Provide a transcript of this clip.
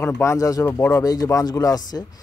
Bunch আসবে বা বড় হবে, এই যে বাঞ্চগুলো আসছে।